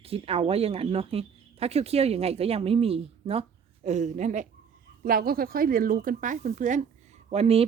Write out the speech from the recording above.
คิดเอาว่าอย่างนั้นเนาะถ้าเคี้ยวๆยังไงก็ยังไม่มีเนาะเออนั่นแหละ เราก็ค่อยๆเรียนรู้กันไปเพื่อนๆวันนี้